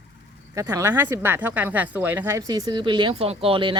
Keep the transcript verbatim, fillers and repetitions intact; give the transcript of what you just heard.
กระถางละ ห้าสิบ บาทเท่ากันค่ะ สวยนะคะ FC ซื้อไปเลี้ยงฟอร์มกอเลยนะ